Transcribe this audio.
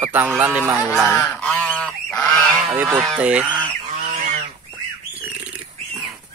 4 wulan 5 wulan. Tapi putih.